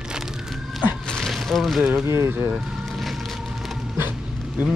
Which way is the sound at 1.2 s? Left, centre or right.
Centre.